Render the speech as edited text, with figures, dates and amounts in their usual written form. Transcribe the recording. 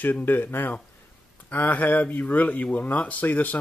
Shouldn't do it. Now, you will not see this.